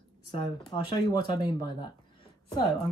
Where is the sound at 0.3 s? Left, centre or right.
Centre.